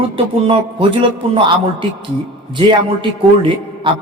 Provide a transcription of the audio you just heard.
গুরুত্বপূর্ণ ফজিলতপূর্ণ আমলটি কি, যে আমলটি করলে